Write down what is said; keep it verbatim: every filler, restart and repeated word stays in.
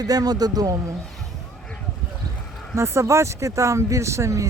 Йдемо додому. На собачки там більше місця.